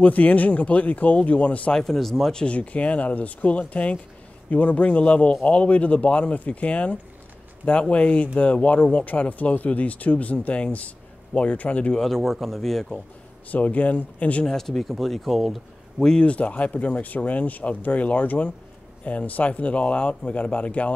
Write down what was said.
With the engine completely cold, you want to siphon as much as you can out of this coolant tank. You want to bring the level all the way to the bottom if you can. That way the water won't try to flow through these tubes and things while you're trying to do other work on the vehicle. So again, engine has to be completely cold. We used a hypodermic syringe, a very large one, and siphoned it all out, and we got about a gallon.